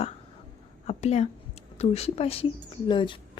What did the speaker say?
आपल्या तुळशीपाशी